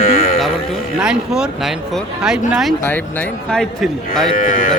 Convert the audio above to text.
22 94 94 59 59 53। 53।